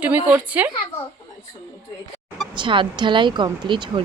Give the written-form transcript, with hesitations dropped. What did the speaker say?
তুমি করছে। ছাদ ঢালাই কমপ্লিট হল।